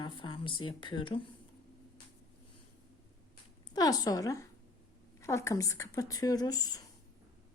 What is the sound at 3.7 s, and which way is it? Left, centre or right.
A woman's voice, centre.